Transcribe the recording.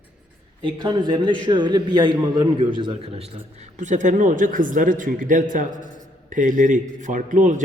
Ekran üzerinde şöyle bir yayılmalarını göreceğiz arkadaşlar. Bu sefer ne olacak? Hızları çünkü delta P'leri farklı olacak.